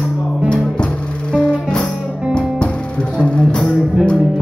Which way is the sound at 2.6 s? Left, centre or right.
Left.